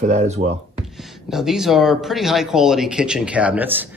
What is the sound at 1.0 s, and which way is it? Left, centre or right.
A man's voice, centre.